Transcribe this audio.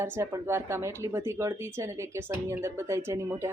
છે, પણ દ્વારકામાં એટલી બધી ગળદી છે ને વેકેશનની અંદર બધા જેની મોઢે.